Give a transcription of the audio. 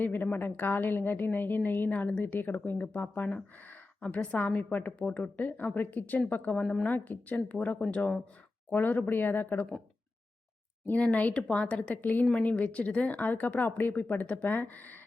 விட மாட்டாங்க. காலையிலங்காட்டி நைய நையின்னு அழுந்துக்கிட்டே கிடக்கும் எங்கள் பாப்பானா. அப்புறம் சாமி பாட்டு போட்டுவிட்டு அப்புறம் கிச்சன் பக்கம் வந்தோம்னா கிச்சன் பூரா கொஞ்சம் குளறுபடியாக தான் கிடக்கும். ஏன்னா நைட்டு பாத்திரத்தை க்ளீன் பண்ணி வச்சுடுது, அதுக்கப்புறம் அப்படியே போய் படுத்துப்பேன்.